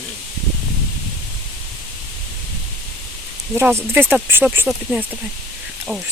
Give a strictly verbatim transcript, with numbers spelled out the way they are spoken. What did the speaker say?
Зразу, дивись, тат, пішло, пішло під низ, давай. О,